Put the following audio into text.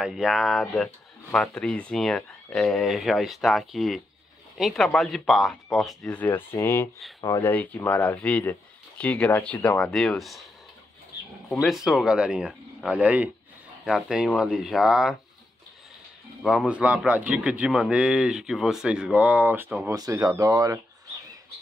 Malhada, matrizinha já está aqui em trabalho de parto, posso dizer assim. Olha aí que maravilha, que gratidão a Deus. Começou, galerinha, olha aí, já tem um ali já. Vamos lá para a dica de manejo que vocês gostam, vocês adoram.